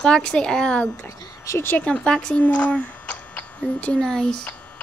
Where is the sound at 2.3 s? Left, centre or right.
Left.